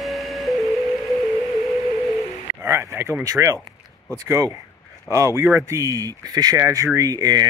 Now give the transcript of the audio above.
All right, back on the trail. Let's go. We are at the fish hatchery.